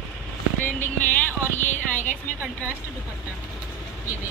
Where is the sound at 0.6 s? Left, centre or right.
Left.